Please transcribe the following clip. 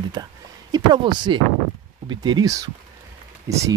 E para você obter isso, esse